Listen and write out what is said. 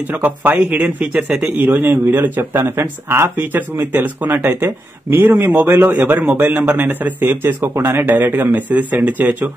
ఒక 5 hidden features అయితే ఈ రోజు నేను వీడియోలో చెప్తాను ఫ్రెండ్స్. ఆ ఫీచర్స్ మీరు తెలుసుకున్నట్టయితే మీరు మీ మొబైల్లో ఎవరి మొబైల్ నెంబర్ నైనా సరే సేవ్ చేసుకోకుండానే డైరెక్ట్ గా మెసేజ్ సెండ్ చేయొచ్చు.